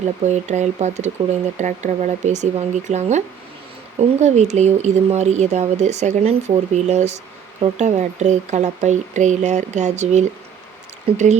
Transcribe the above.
போய் ட்ரையல் பார்த்துட்டு கூட இந்த டிராக்டரை விலை பேசி வாங்கிக்கலாங்க. உங்கள் வீட்லேயும் இது மாதிரி ஏதாவது second hand four wheelers, rotavator, கலப்பை, ட்ரெய்லர், கேஜ்வில், ட்ரில்.